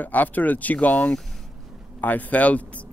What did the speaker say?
After the Qigong, I felt